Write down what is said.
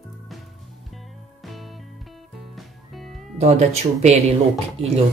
Dodaću beli luk i ljutu.